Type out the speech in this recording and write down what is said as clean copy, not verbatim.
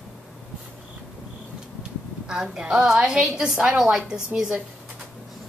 Oh, God. I hate this. I don't like this music.